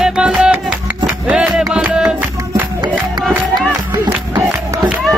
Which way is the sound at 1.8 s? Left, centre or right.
Centre.